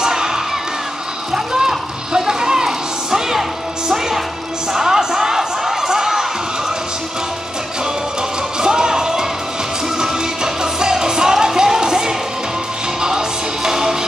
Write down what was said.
やんぞ、来い来い来い、そいやそいや、さあさあさあさあさあ、さらけ出せ。